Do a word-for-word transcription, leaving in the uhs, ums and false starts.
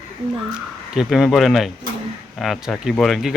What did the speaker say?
না। কে প্রেমে পড়ে নাই? আচ্ছা, কি বলেন কি?